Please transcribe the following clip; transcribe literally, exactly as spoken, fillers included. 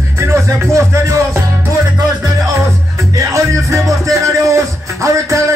You know, say post in the house, Tony Kirshner in the house, the only famous thing in the house. I will tell.